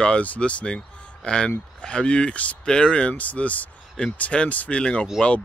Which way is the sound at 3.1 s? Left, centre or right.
Left.